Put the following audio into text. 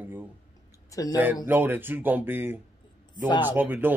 You to know that you're gonna be doing what you're supposed to be doing.